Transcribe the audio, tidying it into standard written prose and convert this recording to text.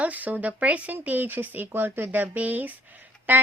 Also, the percentage is equal to the base.